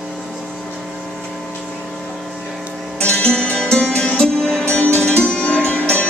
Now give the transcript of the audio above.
(no speech)